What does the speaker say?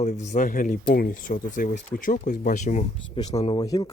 Взагалі повністю от оцей весь пучок, ось бачимо, пішла нова гілка.